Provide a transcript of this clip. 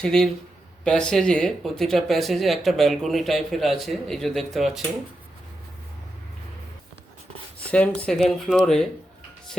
সিঁড়ির প্যাসেজে, প্রতিটা প্যাসেজে একটা ব্যালকনি টাইপের আছে, এই যে দেখতে পাচ্ছেন। সেম সেকেন্ড ফ্লোরে।